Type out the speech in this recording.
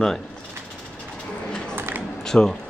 Nine. So.